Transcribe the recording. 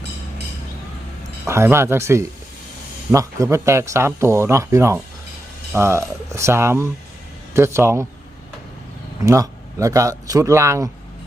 หายมาจังสี่ เนาะ คือมันแตกสามตัวเนาะพี่น้อง 372 เนาะ แล้วก็ชุดล่าง